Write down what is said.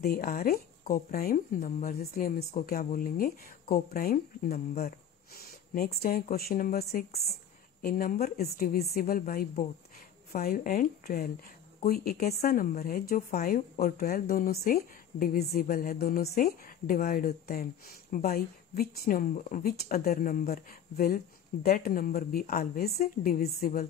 They are a coprime number, इसलिए हम इसको क्या बोलेंगे, coprime number. Next है question number 6, a number is divisible by both 5 and 12। कोई एक ऐसा नंबर है जो 5 और 12 दोनों से डिविजिबल है, दोनों से डिवाइड होता है। By which other number will that number be always divisible.